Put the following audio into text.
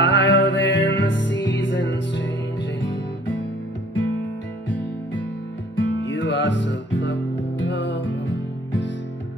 Wild and the seasons changing. You are so close.